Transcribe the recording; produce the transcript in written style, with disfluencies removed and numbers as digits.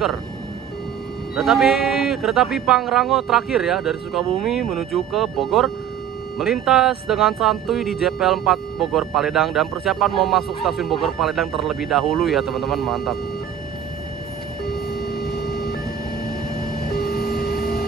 Kereta api Pangrango terakhir ya dari Sukabumi menuju ke Bogor, melintas dengan santuy di JPL 4 Bogor Paledang dan persiapan mau masuk stasiun Bogor Paledang terlebih dahulu ya teman-teman, mantap.